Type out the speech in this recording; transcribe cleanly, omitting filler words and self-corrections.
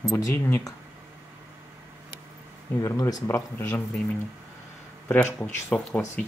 Будильник. И вернулись обратно в режим времени. Пряжку часов классическую.